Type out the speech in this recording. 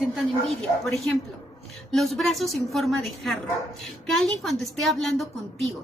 Envidia. Por ejemplo, los brazos en forma de jarro. Que alguien cuando esté hablando contigo